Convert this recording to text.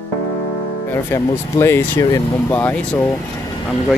Very famous place here in Mumbai. So I'm going.